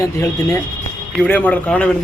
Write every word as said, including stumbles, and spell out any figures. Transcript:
ಅಂತ ಹೇಳ್ತೀನಿ. ಈ ವಿಡಿಯೋ ಮಾಡಲು ಕಾರಣವೇನೆಂದರೆ.